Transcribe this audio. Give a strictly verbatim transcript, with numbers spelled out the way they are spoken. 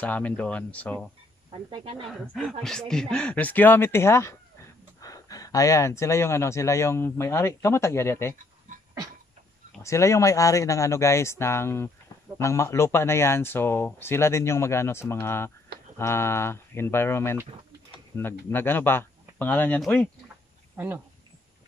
Sa amin doon. So, Pantay ka na. Rescue kami, ha. Ayan, sila yung ano, sila yung may-ari. Kamu tagya te? Sila yung may-ari ng ano guys, ng ng ma- lupa na yan. So, sila din yung mag-ano sa mga ah, environment nag, nag ano ba? Pangalan niyan. Uy, Ano?